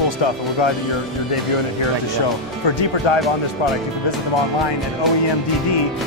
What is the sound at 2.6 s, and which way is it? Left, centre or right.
Speech, left.